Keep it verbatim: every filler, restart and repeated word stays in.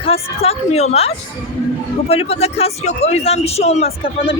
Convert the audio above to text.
Kask takmıyorlar. Hupalupa'da kask yok. O yüzden bir şey olmaz. Kafana bir